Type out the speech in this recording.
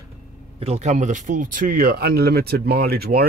It'll come with a full 2-year unlimited mileage warranty.